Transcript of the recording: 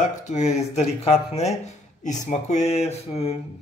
Który jest delikatny i smakuje.